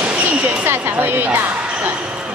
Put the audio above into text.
进决赛才会遇到。对。